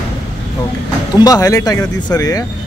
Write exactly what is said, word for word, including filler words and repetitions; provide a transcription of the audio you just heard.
Okay, ತುಂಬ highlight ಆಗಿರೋದು ಈ ಸರಿ.